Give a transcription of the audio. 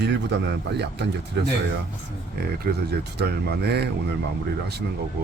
2일보다는 빨리 앞당겨 드렸어요. 네, 맞습니다. 예, 그래서 이제 2달 만에 오늘 마무리를 하시는 거고.